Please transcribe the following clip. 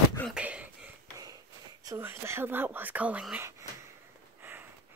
Okay. So what the hell that was calling me.